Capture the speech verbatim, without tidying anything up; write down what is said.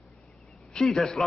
She just